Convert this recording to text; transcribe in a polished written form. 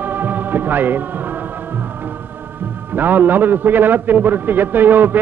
மிக்காயேல், நாம் நமது சுயநலத்தின் பொருட்டு எத்தனையோ.